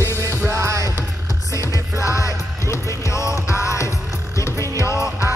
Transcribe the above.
See me fly, see me fly, deep in your eyes, deep in your eyes.